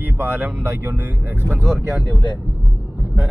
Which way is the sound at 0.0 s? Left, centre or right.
Right.